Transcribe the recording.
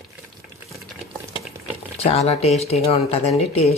చాలా టేస్టీగా ఉంటుందండి. టేస్ట్.